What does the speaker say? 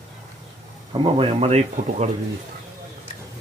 थांबा भाई, मला एक फोटो काढू दे.